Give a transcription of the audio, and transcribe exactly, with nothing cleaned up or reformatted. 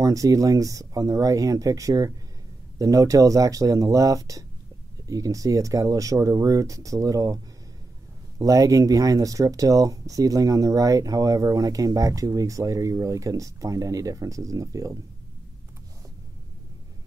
Corn seedlings on the right hand picture. The no-till is actually on the left. You can see it's got a little shorter roots. It's a little lagging behind the strip till seedling on the right. However, when I came back two weeks later, you really couldn't find any differences in the field.